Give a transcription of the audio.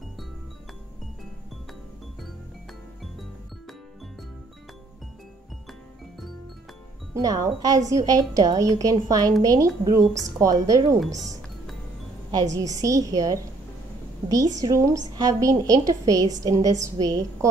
Now, as you enter, you can find many groups called the rooms. As you see here, these rooms have been interfaced in this way.